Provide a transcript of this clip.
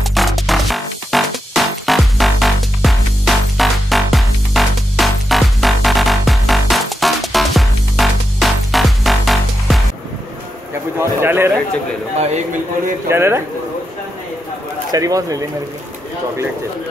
क्या ले रहा है? चिप ले लो। एक मिल्क वाली, एक क्या ले रहा है? चेरी बॉस ले ले मेरे लिए। Chocolate chip.